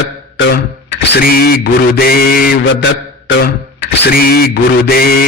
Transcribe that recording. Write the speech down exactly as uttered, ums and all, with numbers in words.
Shri Gurudev Datta, Shri Gurudev.